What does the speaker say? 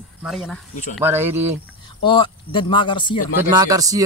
Mariana. Which one? Maar hy die Oh, dit maak haar seer. Dit maak haar seer.